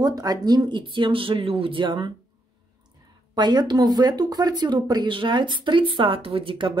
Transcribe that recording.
одним и тем же людям. Поэтому в эту квартиру приезжают с 30 декабря.